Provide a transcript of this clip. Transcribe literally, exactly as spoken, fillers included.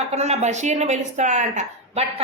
పక్కనున్న బషీర్ని పిలుస్తాడంట. బట్.